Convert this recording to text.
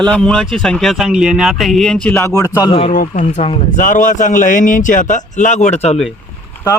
त्याला मुळाची संख्या चांगली आहे आणि आता ही यांची लागवड चालू आहे. जारवा पण चांगला आहे. जारवा चांगला आहे आणि यांची आता लागवड चालू आहे. तर.